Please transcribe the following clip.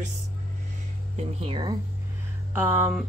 In here.